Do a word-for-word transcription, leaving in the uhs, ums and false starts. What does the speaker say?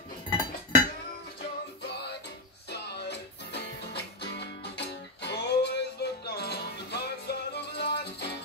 Look on the bright side. Always look on the bright side of life.